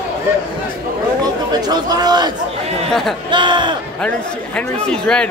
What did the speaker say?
I woke up and chose violence! Yeah! Henry sees red.